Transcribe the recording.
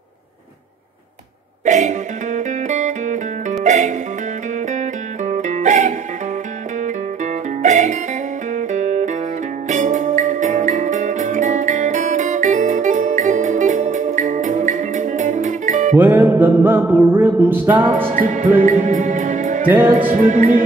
Bing, bing, bing, bing. When the mambo rhythm starts to play, dance with me.